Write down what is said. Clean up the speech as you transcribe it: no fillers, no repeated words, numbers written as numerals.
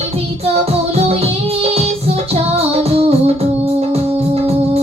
జీవితములో యేసు చాలును.